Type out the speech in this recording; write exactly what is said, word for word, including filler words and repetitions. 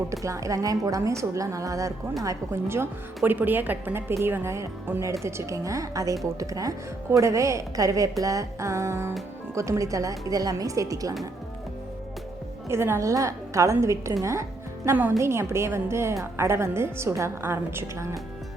போட்டுக்கலாம். வெங்காயம் போடாமல் சுடலாம், நல்லா தான் இருக்கும். நான் இப்போ கொஞ்சம் பொடி பொடியாக கட் பண்ண பெரிய வெங்காயம் ஒன்று எடுத்து வச்சுருக்கேங்க, அதை போட்டுக்கிறேன். கூடவே கருவேப்பிலை, கொத்தமல்லி தழை இதெல்லாமே சேர்த்திக்கலாங்க. இதை நல்லா கலந்து விட்டுருங்க. நம்ம வந்து இனி அப்படியே வந்து அடை வந்து சுட ஆரம்பிச்சுக்கலாங்க.